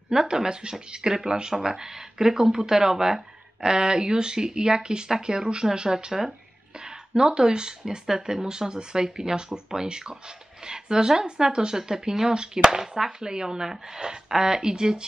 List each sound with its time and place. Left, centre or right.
0.1 s speech: centre
3.7 s speech: right